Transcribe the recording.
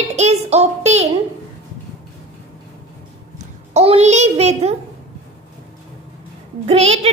It is obtained only with great